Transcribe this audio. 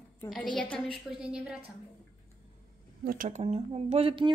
Ale ja tam już później nie wracam. Dlaczego nie? Bo ty nie.